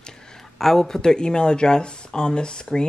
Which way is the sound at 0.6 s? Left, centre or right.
Centre.